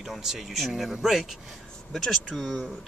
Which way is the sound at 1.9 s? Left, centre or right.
Centre.